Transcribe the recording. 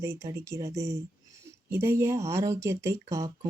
தடுக்கிறது. இதய ஆரோக்கியத்தை காக்கும்.